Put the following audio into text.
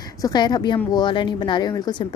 सो खैर अभी हम वो वाला नहीं बना रहे हैं, बिल्कुल सिंपल।